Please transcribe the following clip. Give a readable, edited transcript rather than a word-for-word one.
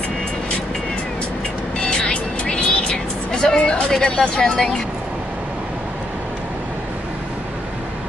Eso un ode kata trending.